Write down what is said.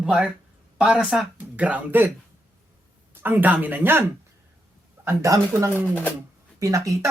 Wire para sa grounded. Ang dami na niyan. Ang dami ko nang pinakita.